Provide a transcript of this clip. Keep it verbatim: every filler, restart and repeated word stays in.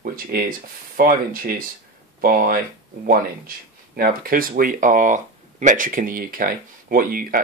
which is five inches by one inch. Now, because we are metric in the U K, what you